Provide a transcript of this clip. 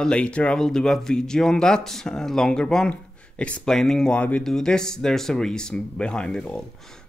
Later I will do a video on that, a longer one, explaining why we do this. There's a reason behind it all.